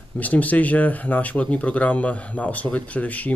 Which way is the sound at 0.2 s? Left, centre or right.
Left.